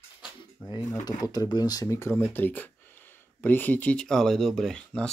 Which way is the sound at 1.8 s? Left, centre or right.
Left.